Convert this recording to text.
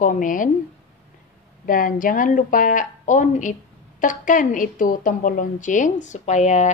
komen, dan jangan lupa tekan itu tombol lonceng supaya